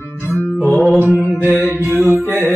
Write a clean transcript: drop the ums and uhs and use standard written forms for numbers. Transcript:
飛んで行け。